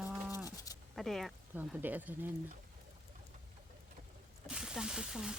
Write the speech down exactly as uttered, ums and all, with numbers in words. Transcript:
ปลาแดก ทองประเดะใส่แน่นนะ ตามไปชม